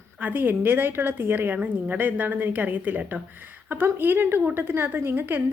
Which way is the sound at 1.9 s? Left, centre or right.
Right.